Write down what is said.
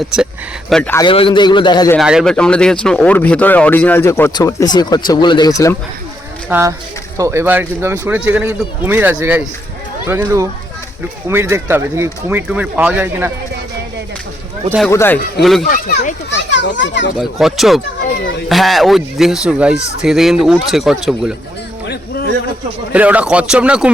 যাচ্ছে, বাট আগেরবার কিন্তু এগুলো দেখা যায় না। আগেরবার আমরা দেখেছিলাম ওর ভেতরে অরিজিনাল যে কচ্ছপ আছে সেই কচ্ছপগুলো দেখেছিলাম। হ্যাঁ, তো এবার কিন্তু আমি শুনেছি এখানে কিন্তু কুমির আছে গাইস। এবার কিন্তু একটু কুমির দেখতে হবে, দেখি কুমির টুমির পাওয়া যায় কিনা। কোথায় কোথায় এগুলো? কচ্ছপ? হ্যাঁ, ওই দেখেছো গাইস, থেকে থেকে কিন্তু উঠছে কচ্ছপগুলো। এটা ওটা কচ্ছপ না কুমির?